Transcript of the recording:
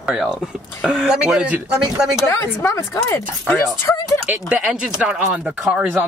Ariel. Let me get it. Let me go. No, it's Mom. It's good. You just turned it. The engine's not on. The car is on.